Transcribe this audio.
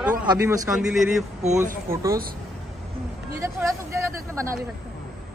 तो अभी मुस्कान दी ले रही है पोज फोटोज। ये जब थोड़ा सूख जाएगा तो इसमें बना भी सकते हैं।